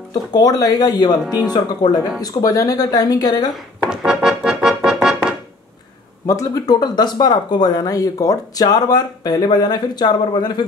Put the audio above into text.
तो कॉर्ड लगेगा ये वाला, 3 स्वर का कॉर्ड लगेगा। इसको बजाने का टाइमिंग क्या रहेगा, मतलब कि टोटल 10 बार आपको बजाना है ये कॉर्ड। 4 बार पहले बजाना है, फिर 4 बार बजाना है, फिर